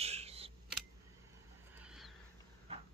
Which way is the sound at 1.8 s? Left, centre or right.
Centre.